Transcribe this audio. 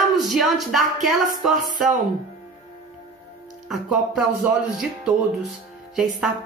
Diante daquela situação, a qual para os olhos de todos já está